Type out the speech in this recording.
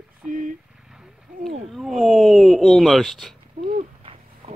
Oh, almost.